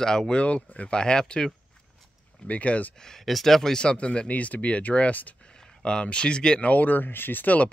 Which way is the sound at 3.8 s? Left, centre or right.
Left.